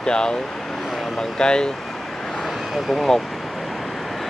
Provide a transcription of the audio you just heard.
Chợ bằng cây nó cũng mục.